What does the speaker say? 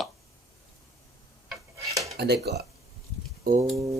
อันใดก็ โอ้